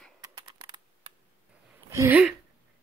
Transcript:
Here.